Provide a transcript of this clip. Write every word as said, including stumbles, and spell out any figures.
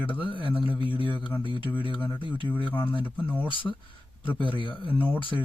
എന്തെങ്കിലും വീഡിയോ ഒക്കെ കണ്ട്, യൂട്യൂബ് വീഡിയോ കണ്ടിട്ട്, യൂട്യൂബ് വീഡിയോ കാണുന്നതിന്റെ ഒപ്പം നോട്ട്സ് പ്രിപ്പയർ ചെയ്യുക. നോട്ട്സ്.